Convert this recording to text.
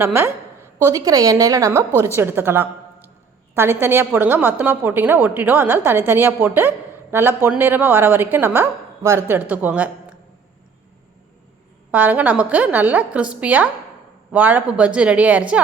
நம்ம கொதிக்கிற எண்ணெயில் நம்ம பொரித்து எடுத்துக்கலாம். தனித்தனியாக போடுங்க, மொத்தமாக போட்டிங்கன்னா ஒட்டிடும். அதனால் தனித்தனியாக போட்டு நல்லா பொன்னிறமாக வர வரைக்கும் நம்ம வறுத்து எடுத்துக்கோங்க. பாருங்கள், நமக்கு நல்லா கிறிஸ்பியாக வாழைப்பூ பஜ்ஜி ரெடி ஆயிடுச்சு.